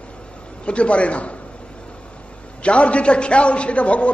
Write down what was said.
হতে পারে না। যার যেটা খেয়াল সেটা ভগবত।